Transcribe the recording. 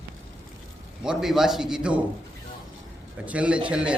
મોરબી વાસી કીધું કે છેલ્લે છેલ્લે.